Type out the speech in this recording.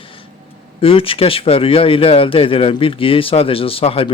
3. Keşf ve rüya ile elde edilen bilgiyi sadece sahibi.